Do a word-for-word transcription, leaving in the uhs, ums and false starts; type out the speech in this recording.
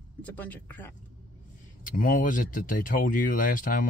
It's a bunch of crap. And what was it that they told you last time?